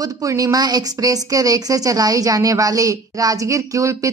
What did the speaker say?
Buddha Purnima express के rake से चलाई जाने वाली राजगीर किउल।